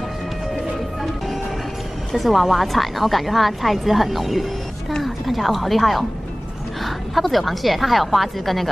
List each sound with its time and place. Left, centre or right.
2.1 s a woman's voice: centre